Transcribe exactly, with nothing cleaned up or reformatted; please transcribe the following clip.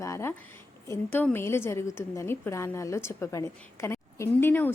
ద్వారా ఎంతో మేలు జరుగుతుందని పురాణాల్లో చెప్పబడింది. కనుక ఎండిన.